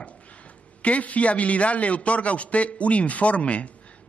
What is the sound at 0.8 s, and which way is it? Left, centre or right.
A man's voice, left.